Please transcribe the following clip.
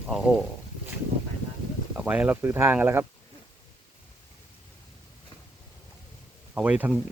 โอ้โห เอาไว้รับซื้อทางกันแล้วครับ เอาไว้ทำ